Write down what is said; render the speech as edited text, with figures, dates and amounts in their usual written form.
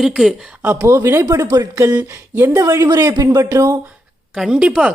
இருக்கு. அப்போது வினைப்படு பொருட்கள் எந்த வழிமுறையை பின்பற்றும்? கண்டிப்பாக.